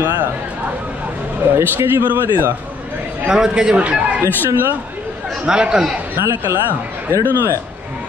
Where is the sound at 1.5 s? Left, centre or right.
Right.